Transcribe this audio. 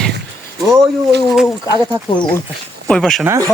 ওই ওই ওই আগে থাকতো ওই পাশে। ওই পাশে না?